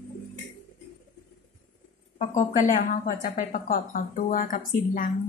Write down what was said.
ປະກົບກັນແລ້ວ ເຮົາກໍຈະໄປປະກອບເຂົ້າຕົວກັບຊິ້ນຫຼັງ.